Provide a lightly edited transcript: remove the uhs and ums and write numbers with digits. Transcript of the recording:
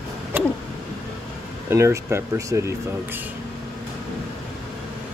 And there's Pepper City, folks.